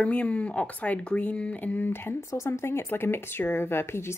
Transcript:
Chromium oxide green intense or something. It's like a mixture of PG.